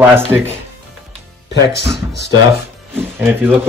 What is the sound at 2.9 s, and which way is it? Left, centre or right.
Music, centre.